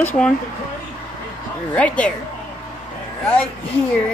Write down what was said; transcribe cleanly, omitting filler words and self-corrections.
This one. Right there. Right here.